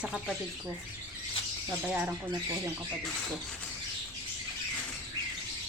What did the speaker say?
Sa kapatid ko. Babayaran ko na po yung kapatid ko.